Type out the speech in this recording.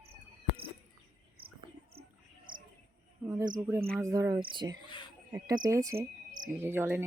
আমাদের পুকুরে মাছ ধরা হচ্ছে, একটা পেয়েছে, এই যে জলে।